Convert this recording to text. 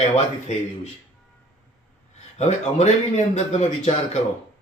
કહેવાથી થઈ રહ્યું છે. હવે અમરેલીની અંદર તમે વિચાર કરો.